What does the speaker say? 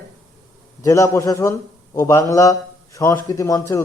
জেলা প্রশাসন ও বাংলা সংস্কৃতি মঞ্চের।